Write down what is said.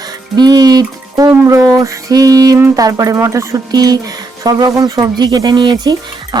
Bit, কুমড়ো, শিম, তারপরে মটরশুঁটি, সব রকম সবজি কেটে নিয়েছি।